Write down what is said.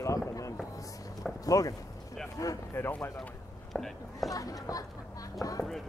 Off and then Logan. Yeah. Okay, don't light that one. Okay.